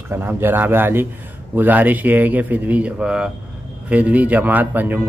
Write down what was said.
का नाम। जनाब अली, गुजारिश ये है कि फिदवी जमात पंजुम।